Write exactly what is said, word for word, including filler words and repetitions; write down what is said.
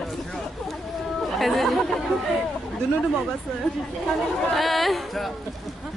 가수님. 눈으로 먹었어요. 아.